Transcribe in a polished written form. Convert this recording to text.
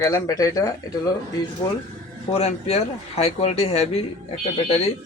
লাগালাম ব্যাটারিটা, এটা হলো 20 volt 4 ampere, high quality heavy একটা ব্যাটারি।